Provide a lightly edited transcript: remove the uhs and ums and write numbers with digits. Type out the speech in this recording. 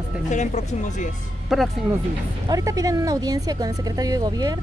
Será en próximos días. Próximos días. Ahorita piden una audiencia con el secretario de Gobierno.